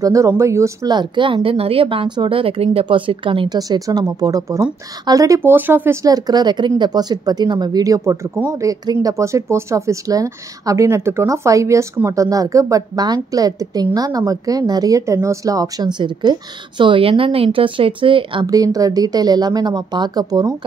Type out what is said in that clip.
வந்து ரொம்ப யூஸ்ஃபுல்லாக இருக்குது. அண்டு நிறைய பேங்க்ஸோட ரெக்கரிங் டெபாசிட்கான இன்ட்ரெஸ்ட் ரேட்ஸும் நம்ம போட போகிறோம். ஆல்ரெடி போஸ்ட் ஆஃபீஸில் இருக்கிற ரெக்கரிங் டெபாசிட் பற்றி நம்ம வீடியோ போட்டிருக்கோம். Recurring deposit post ஆஃபீஸில் அப்படின்னு எடுத்துக்கிட்டோம்னா 5 இயர்ஸ்க்கு மட்டும்தான் இருக்குது. பட் பேங்க்கில் எடுத்துக்கிட்டிங்கன்னா நமக்கு நிறைய டென்னர்ஸில் ஆப்ஷன்ஸ் இருக்குது. ஸோ என்னென்ன இன்ட்ரெஸ்ட் ரேட்ஸு அப்படின்ற டீட்டெயில் எல்லாமே நம்ம பார்க்க போகிறோம்.